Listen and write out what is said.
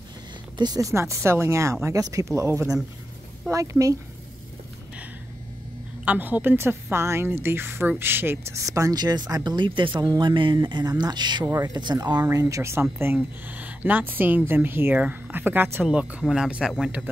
This is not selling out. I guess people are over them, like me. I'm hoping to find the fruit-shaped sponges. I believe there's a lemon, and I'm not sure if it's an orange or something. Not seeing them here. I forgot to look when I was at Winter.